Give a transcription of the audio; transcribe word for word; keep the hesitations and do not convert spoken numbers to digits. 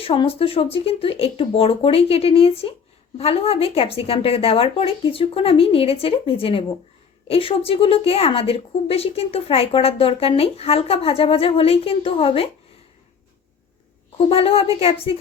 সমস্ত সবজি কিন্তু একটু বড় করেই কেটে নিয়েছি। ভালোভাবে ক্যাপসিকামটাকে দেওয়ার পরে কিছুক্ষণ আমি নেড়ে চেড়ে ভেজে নেব। এই সবজিগুলোকে আমাদের খুব বেশি কিন্তু ফ্রাই করার দরকার নেই, হালকা ভাজা ভাজা হলেই কিন্তু হবে। খুব ভালোভাবে ক্যাপসিকাম।